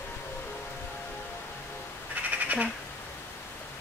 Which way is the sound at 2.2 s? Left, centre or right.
Right.